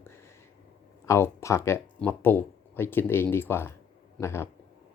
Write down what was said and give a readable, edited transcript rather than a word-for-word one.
เอาผักมาปลูกไว้กินเองดีกว่านะครับ